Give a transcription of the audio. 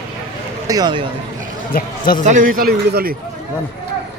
चालू आहे, चालू आहे, व्हिडिओ चालू आहे. जा ना.